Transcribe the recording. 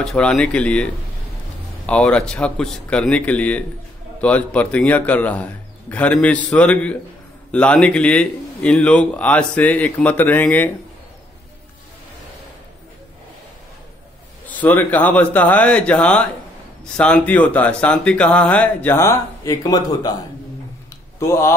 छुड़ाने के लिए और अच्छा कुछ करने के लिए तो आज प्रतिज्ञा कर रहा है। घर में स्वर्ग लाने के लिए इन लोग आज से एकमत रहेंगे। स्वर्ग कहाँ बसता है? जहाँ शांति होता है। शांति कहाँ है? जहाँ एकमत होता है। तो आप।